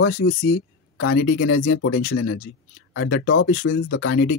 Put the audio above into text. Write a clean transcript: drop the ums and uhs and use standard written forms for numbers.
First you see kinetic energy and potential energy. At the top, students, the kinetic